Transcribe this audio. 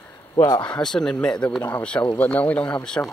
Well, I shouldn't admit that we don't have a shovel, but no, we don't have a shovel.